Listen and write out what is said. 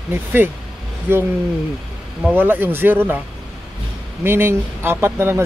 Ni Phi, yung mawala yung 0 na, meaning apat na lang na.